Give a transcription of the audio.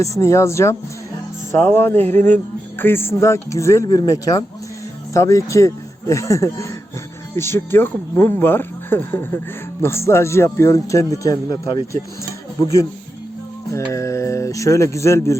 Adresini yazacağım. Sava Nehri'nin kıyısında güzel bir mekan. Tabii ki ışık yok, mum var. Nostalji yapıyorum kendi kendime tabii ki. Bugün şöyle güzel bir